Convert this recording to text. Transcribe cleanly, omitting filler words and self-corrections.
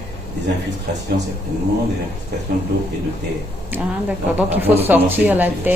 Des infiltrations certainement, des infiltrations d'eau et de terre. Ah, d'accord. Donc il faut sortir la terre.